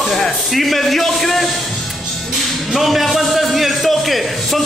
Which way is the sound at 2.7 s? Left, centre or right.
Centre.